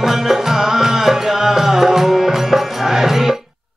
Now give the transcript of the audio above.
मन आ जाओ। हरि।